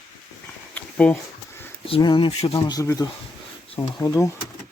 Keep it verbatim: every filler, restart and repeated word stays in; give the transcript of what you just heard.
Po zmianie wsiadamy sobie do samochodu.